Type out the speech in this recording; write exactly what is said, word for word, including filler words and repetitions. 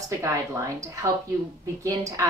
A guideline to help you begin to